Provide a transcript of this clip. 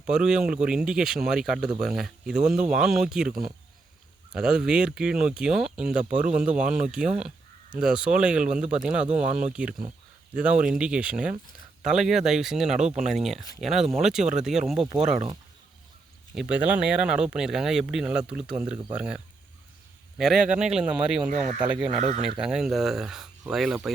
பருவே உங்களுக்கு ஒரு இண்டிகேஷன் மாதிரி காட்டுது பாருங்கள். இது வந்து வான் நோக்கி இருக்கணும். அதாவது வேர் கீழ் நோக்கியும் இந்த பரு வந்து வான் நோக்கியும் இந்த சோலைகள் வந்து பார்த்திங்கன்னா அதுவும் வான் நோக்கி இருக்கணும். இதுதான் ஒரு இண்டிகேஷனு. தலைகீழ தயவு செஞ்சு நடவு பண்ணாதீங்க, ஏன்னா அது முளைச்சி வர்றதுக்கே ரொம்ப போராடும். இப்போ இதெல்லாம் நேராக நடவு பண்ணியிருக்காங்க. எப்படி நல்லா துளுத்து வந்திருக்கு பாருங்கள். நிறையா கருணைகள் இந்த மாதிரி வந்து அவங்க தலைகீழ நடவு பண்ணியிருக்காங்க இந்த வயலை பயிர்.